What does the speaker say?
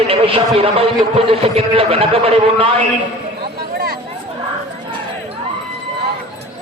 నిమిషం 29 సెకండ్లు వెనకబడి ఉన్నాయి.